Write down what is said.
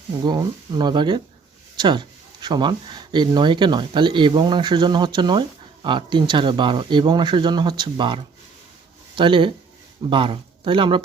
গুণ 9 ভাগের 4 সমান এই 9কে 9, তাহলে এই ভগ্নাংশের জন্য হচ্ছে 9 আর 3 4 12, এই ভগ্নাংশের জন্য হচ্ছে 12, তাহলে 12। তাহলে আমরা